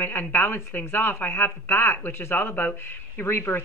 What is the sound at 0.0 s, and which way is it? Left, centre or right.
Speech, left.